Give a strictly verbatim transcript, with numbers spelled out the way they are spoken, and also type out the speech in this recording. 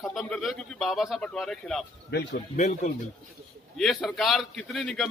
खत्म कर दिया क्योंकि बाबा साहब बंटवारे के खिलाफ। बिल्कुल बिल्कुल बिल्कुल। ये सरकार कितनी निकम्मी।